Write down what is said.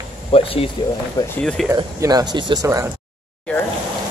what she's doing, but she's here. You know, she's just around here.